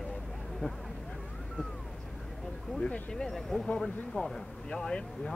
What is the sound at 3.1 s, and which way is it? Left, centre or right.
Speech, centre.